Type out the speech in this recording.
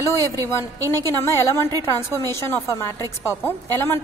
Hello everyone, இன்னைக்கு நம்ம elementary transformation of a matrix பார்ப்போம்.